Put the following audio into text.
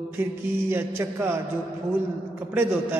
फिरकी या चक्का जो फूल कपड़े धोता है।